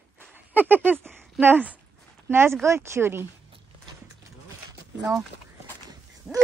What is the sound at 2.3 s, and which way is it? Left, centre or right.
Speech, centre.